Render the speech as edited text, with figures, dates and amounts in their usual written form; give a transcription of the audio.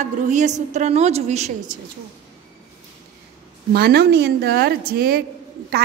ગૃહ્ય સૂત્રનો જ વિષય છે. જો માનવની અંદર જે